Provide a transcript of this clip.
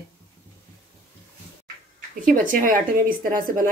देखिए बचे हुए आटे में भी इस तरह से बना।